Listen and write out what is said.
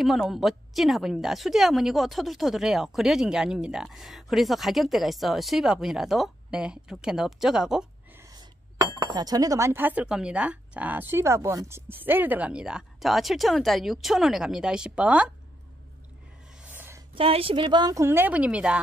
심어놓은 멋진 화분입니다. 수제 화분이고 토들토들해요. 그려진 게 아닙니다. 그래서 가격대가 있어. 수입 화분이라도. 네, 이렇게 넓적하고. 자, 전에도 많이 봤을 겁니다. 자, 수입 화분 세일 들어갑니다. 자, 7,000원짜리 6,000원에 갑니다. 20번. 자, 21번 국내분입니다.